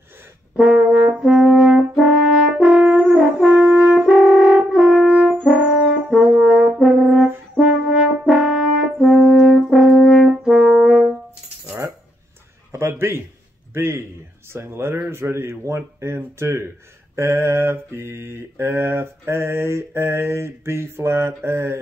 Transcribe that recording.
All right. How about B? B. Same letters. Ready? 1 and 2. F, E, F, A, A, B flat, A.